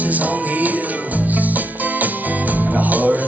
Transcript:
On heels and a horror.